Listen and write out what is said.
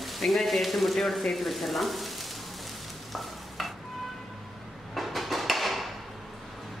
வெங்காயத்தை எடுத்து முட்டையோடு சேர்த்து வச்சிடலாம்.